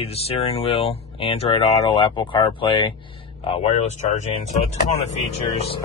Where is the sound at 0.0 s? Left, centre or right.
Centre.